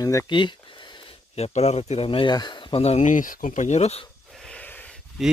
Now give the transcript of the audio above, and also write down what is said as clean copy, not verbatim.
De aquí, ya para retirarme ya van mis compañeros. Y